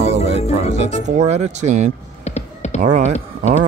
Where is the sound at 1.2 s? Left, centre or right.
Right.